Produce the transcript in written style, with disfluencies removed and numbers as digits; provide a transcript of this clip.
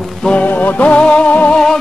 Så då.